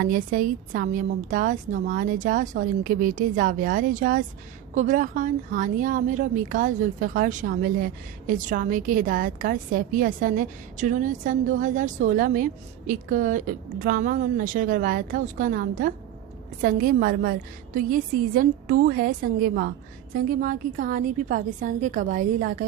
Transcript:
हानिया सईद, सामिया मुमताज़, नुमान एजाज़ और इनके बेटे ज़ावियार एजाज़, कुबरा ख़ान, हानिया आमिर और मीकाल ज़ुल्फ़िकार शामिल है। इस ड्रामे के हिदायतकार सैफ़ी हसन है, जिन्होंने सन 2016 में एक ड्रामा उन्होंने नशर करवाया था, उसका नाम था संगे मरमर। तो ये सीज़न 2 है संगे माँ। संगे माँ की कहानी भी पाकिस्तान के कबायली इलाके।